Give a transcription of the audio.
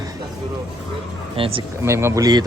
Ayan, may mga bulita.